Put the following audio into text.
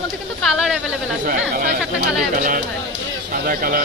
মধ্যে কিন্তু colour available আছে, হ্যাঁ, 6-7টা কালার অ্যাভেলেবেল হয়। সাদা কালার।